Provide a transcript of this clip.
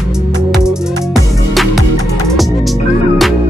(no speech)